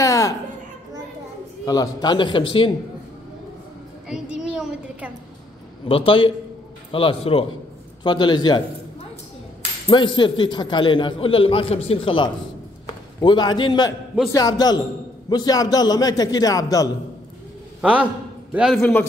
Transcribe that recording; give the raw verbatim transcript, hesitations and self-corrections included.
خلاص انت عندك خمسين؟ عندي مية ومدري كم. بطيء. خلاص روح اتفضل يا زياد. ما يصير تضحك علينا، قلنا اللي معاه خمسين خلاص. وبعدين ما بص يا عبد الله، بص يا عبد الله، مات كده يا عبد الله. ها؟ بالألف المكسور.